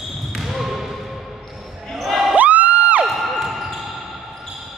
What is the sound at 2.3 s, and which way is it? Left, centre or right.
Music, right.